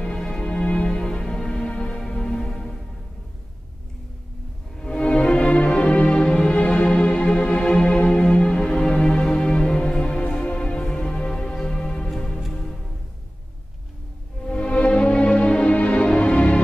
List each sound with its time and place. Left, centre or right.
0.0 s music: centre
4.7 s music: centre
14.4 s music: centre